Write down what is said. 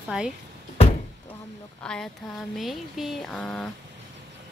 5। तो हम लोग आया था मे बी।